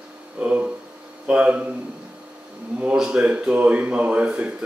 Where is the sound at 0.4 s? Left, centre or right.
Right.